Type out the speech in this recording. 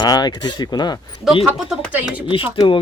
아, 이렇게 들 수 있구나. 너 밥부터 먹자, 이유식부터. 이식도.